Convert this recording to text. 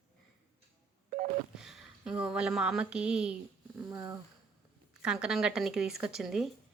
ఇగో వాళ్ళ మామకి కంకణం కట్టనికి తీసుకొచ్చింది.